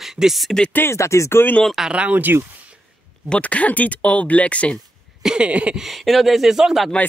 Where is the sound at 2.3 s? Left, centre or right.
Right.